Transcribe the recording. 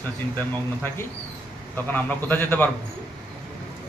চিন্তায় মগ্ন থাকি, তখন আমরা কোথায় যেতে পারবো?